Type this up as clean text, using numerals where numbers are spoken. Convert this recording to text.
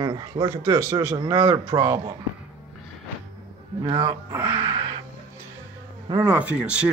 Look at this, there's another problem. Now, I don't know if you can see